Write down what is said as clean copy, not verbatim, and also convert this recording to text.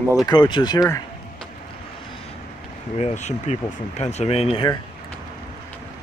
Some other coaches here. We have some people from Pennsylvania here.